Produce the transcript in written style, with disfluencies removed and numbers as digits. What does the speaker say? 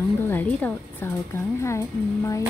上到嚟呢度就梗係唔係。